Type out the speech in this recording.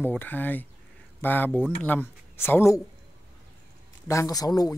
1, 2, 3, 4, 5, 6 lụ. Đang có 6 lụ.